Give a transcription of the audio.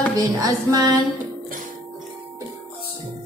Bin Azman.